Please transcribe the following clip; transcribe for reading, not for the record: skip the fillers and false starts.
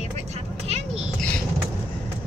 Favorite type of candy.